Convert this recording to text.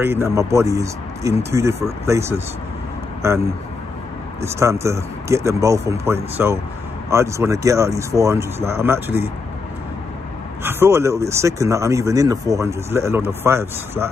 Brain and my body is in two different places, and it's time to get them both on point. So I just want to get out of these 400s. Like, I feel a little bit sick in that I'm even in the 400s, let alone the fives. Like,